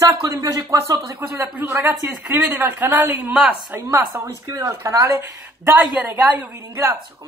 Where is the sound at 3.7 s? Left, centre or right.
Right.